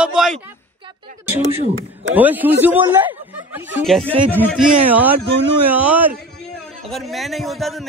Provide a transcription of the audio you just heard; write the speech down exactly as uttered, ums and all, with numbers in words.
Point. ओए सुसु बोल रहा है। कैसे जीती हैं यार दोनों यार, अगर मैं नहीं होता तो।